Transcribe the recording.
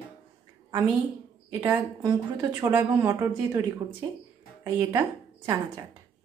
আমি এটা অঙ্কুরিত ছোলা এবং মটর দিয়ে তৈরি করছি, তাই এটা চানা চাট।